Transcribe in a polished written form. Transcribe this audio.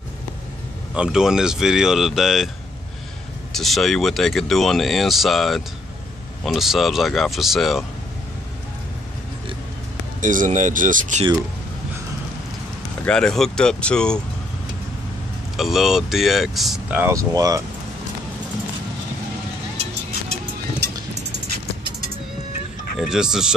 I'm doing this video today to show you what they could do on the inside on the subs I got for sale. Isn't that just cute? I got it hooked up to a little DX 1000 watt. And just to show